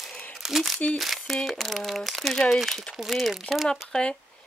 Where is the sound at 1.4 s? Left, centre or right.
Centre.